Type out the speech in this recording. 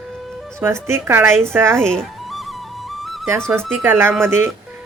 स्वस्तिक काढायचं आहे. त्या स्वस्तिकाला मध्ये.